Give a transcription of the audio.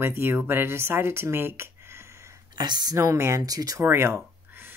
With you, but I decided to make a snowman tutorial.